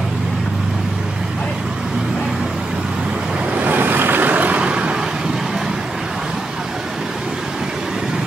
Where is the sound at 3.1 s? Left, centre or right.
Right.